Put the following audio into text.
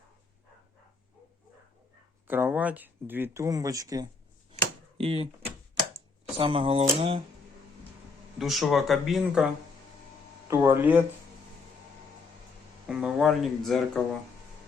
Кровать, дві тумбочки і саме головне — душова кабінка, туалет, умивальник, дзеркало.